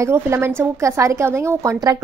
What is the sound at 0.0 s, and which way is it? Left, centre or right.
A woman's voice, right.